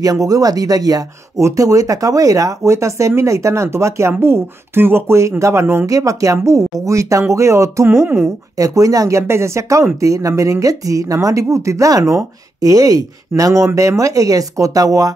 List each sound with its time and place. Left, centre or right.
0.0 s speech: right
1.4 s speech: right
5.9 s speech: right
8.5 s speech: right